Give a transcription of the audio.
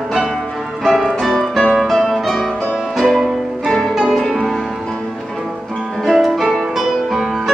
(no speech)